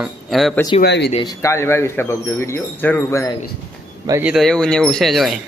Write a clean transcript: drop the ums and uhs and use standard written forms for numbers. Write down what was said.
હવે પછી વાવી દઈશ, કાલે વાવીશ લગભગ, તો વિડીયો જરૂર બનાવીશ. બાકી તો એવું ને એવું છે જ હોય.